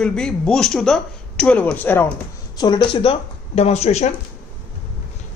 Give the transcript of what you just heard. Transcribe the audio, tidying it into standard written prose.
Will be boost to the 12 volts around. So let us see the demonstration.